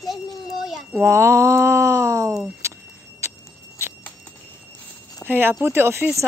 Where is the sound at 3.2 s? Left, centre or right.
Right.